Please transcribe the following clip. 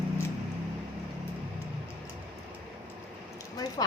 ไม่ฝ